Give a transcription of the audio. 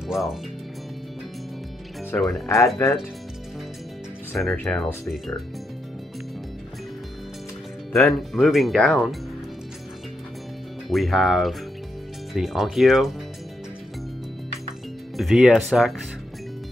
Well. So an Advent center channel speaker. Then moving down, we have the Onkyo VSX.